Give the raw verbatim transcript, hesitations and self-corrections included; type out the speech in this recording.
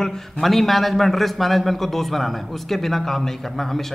Money management, risk management को दोस्त बनाना है, उसके बिना काम नहीं करना हमेशा।